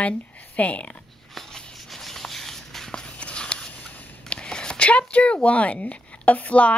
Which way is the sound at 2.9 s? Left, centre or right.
Left.